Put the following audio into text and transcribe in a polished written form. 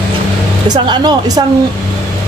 Isang ano, isang.